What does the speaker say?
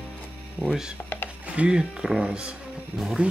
Ось. І КрАЗ.